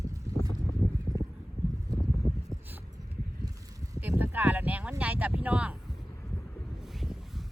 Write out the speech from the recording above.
เต็มตะกร้าแล้วแหนงมันใหญ่จ้ะพี่น้อง